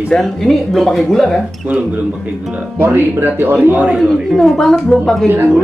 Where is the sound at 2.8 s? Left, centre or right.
Right.